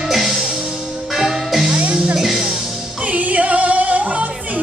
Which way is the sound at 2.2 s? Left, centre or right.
Centre.